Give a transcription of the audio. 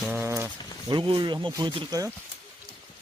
자, 얼굴 한번 보여드릴까요?